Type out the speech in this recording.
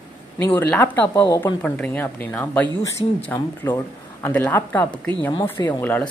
நீங்கள் ஒரு லேப்டாப்பாக ஓப்பன் பண்ணுறீங்க அப்படின்னா by using jump cloud அந்த லேப்டாப்புக்கு MFA உங்களால்.